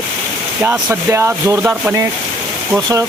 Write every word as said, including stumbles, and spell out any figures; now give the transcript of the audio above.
त्या सध्या जोरदारपणे कोसळत.